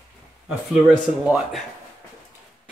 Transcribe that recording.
A fluorescent light.